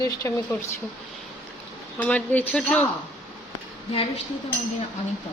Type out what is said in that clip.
দুষ্টামি করছো। আমার এই ছোট ঢেঁড়স দিয়ে তো আমাদের অনেক।